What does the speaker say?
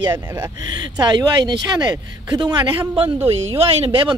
미안해라. 자, 요 아이는 샤넬. 그동안에 한 번도 이 아이는 매번.